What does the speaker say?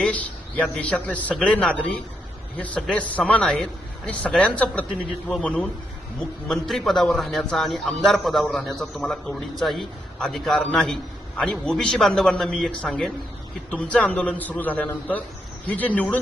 देश, या देशातले सगळे नागरिक हे सगळे समान आहेत आणि सगळ्यांचं प्रतिनिधित्व म्हणून मंत्रिपदावर राहण्याचा आणि आमदार पदावर राहण्याचा तुम्हाला कवडीचाही अधिकार नाही. आणि ओबीसी बांधवांना मी एक सांगेन की तुमचं आंदोलन सुरू झाल्यानंतर हे जे निवडून